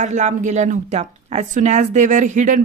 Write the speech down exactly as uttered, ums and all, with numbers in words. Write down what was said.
लांब गेल्या नव्हत्या. As soon as they were hidden.